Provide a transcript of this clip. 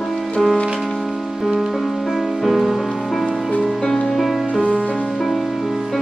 (no speech)